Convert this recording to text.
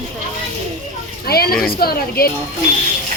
అయ్యన్న చూసుకోవాలి అది.